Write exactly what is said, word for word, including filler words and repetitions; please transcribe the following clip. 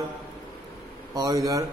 और इधर।